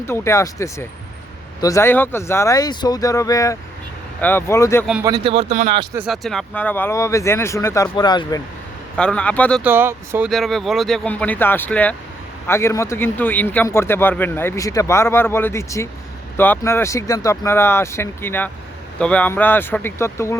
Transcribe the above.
উঠে আসতেছে। তো যাই হোক, যারাই সৌদি আরবে বলদিয়া কোম্পানিতে বর্তমানে আসতে চাচ্ছেন, আপনারা ভালোভাবে জেনে শুনে তারপরে আসবেন। কারণ আপাতত সৌদি আরবে বলদিয়া কোম্পানিতে আসলে আগের মতো কিন্তু ইনকাম করতে পারবেন না, এই বিষয়টা বারবার বলে দিচ্ছি। তো আপনারা সিদ্ধান্ত, আপনারা আসেন কি না, তবে আমরা সঠিক তথ্যগুলো।